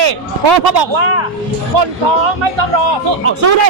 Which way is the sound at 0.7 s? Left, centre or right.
Right.